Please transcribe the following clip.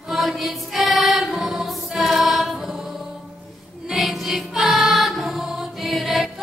Hornickému stavu. Nejdřív panu direktoru.